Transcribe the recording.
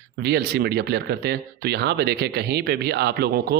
VLC media player करते हैं तो यहाँ पे देखें कहीं पे भी आप लोगों को।